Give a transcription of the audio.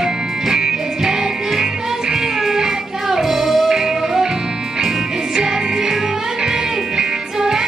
Let's make this place feel like a home. It's just you and me. So.